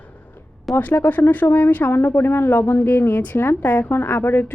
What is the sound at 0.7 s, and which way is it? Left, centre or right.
Speech, centre.